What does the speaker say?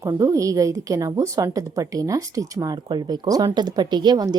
ಈಗ ಇದಕ್ಕೆ ನಾವು ಸೊಂಟದ ಪಟ್ಟಿನ ಸ್ಟಿಚ್ ಮಾಡ್ಕೊಳ್ಬೇಕು. ಸೊಂಟದ ಪಟ್ಟಿಗೆ ಒಂದು